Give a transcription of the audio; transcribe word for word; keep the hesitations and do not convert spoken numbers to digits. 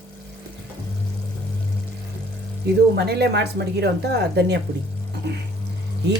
ಇದು ಮನೆಯಲ್ಲೇ ಮಾಡಿಸಿ ಮಡಗಿರೋ ಅಂಥ ಧನಿಯಾ ಪುಡಿ. ಈ.